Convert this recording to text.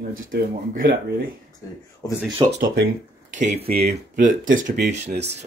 Just doing what I'm good at, really. Obviously, shot stopping key for you, but distribution is